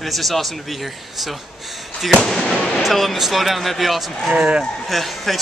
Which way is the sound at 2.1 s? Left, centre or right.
Centre.